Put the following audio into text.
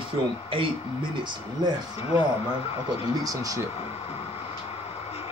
Film 8 minutes left. Raw, man. I've got to delete some shit.